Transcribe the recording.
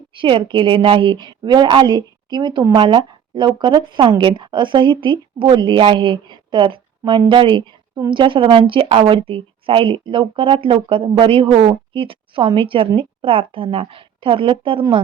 Share केले नाही. वेळ आली की मी तुम्हाला लवकरच सांगेन, असंही ती बोलली आहे. तर मंडळी, तुमच्या सर्वांची आवडती सायली लवकरात लवकर बरी होवो हीच स्वामीचरणी प्रार्थना. ठरलं तर मग.